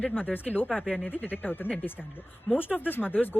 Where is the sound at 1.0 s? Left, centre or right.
Left.